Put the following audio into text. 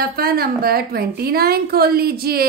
सफ़ा नंबर 29 खोल लीजिए।